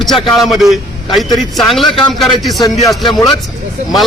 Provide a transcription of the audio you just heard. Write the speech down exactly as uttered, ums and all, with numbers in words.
पुढच्या काळामध्ये काहीतरी चांगलं काम करायची संधी असल्यामुळेच मला.